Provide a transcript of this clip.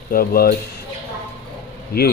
शाबाश। ये।